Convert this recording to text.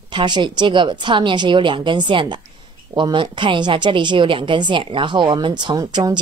它是这个侧面是有两根线的，我们看一下，这里是有两根线，然后我们从中间。